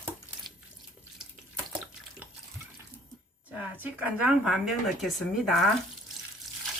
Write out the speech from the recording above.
자, 집간장 반병 넣겠습니다.